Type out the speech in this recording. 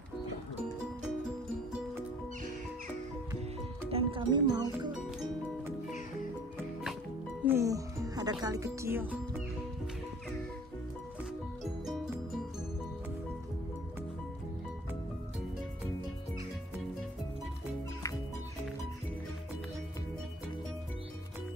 Dan kami mau ke nih, ada kali kecil.